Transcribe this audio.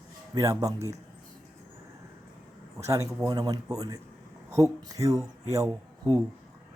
Binabanggit. Usalin ko po naman po ulit. Hook, Hu, Yaw, Hu.